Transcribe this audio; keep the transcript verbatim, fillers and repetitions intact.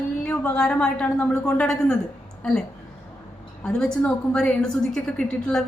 വലിയ ഉപകാരമായിട്ടാണ് നമ്മൾ കൊണ്ടുനടക്കുന്നത്, അല്ലേ? അത് വെച്ച് നോക്കുമ്പോൾ രേണുസുധിക്കൊക്കെ കിട്ടിയിട്ടുള്ള.